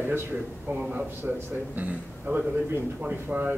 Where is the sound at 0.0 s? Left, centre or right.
Right; by 3.3 s centre.